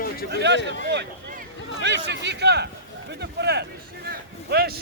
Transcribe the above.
М'яч виходь! Вище, Віка! Вийди вперед! Вище!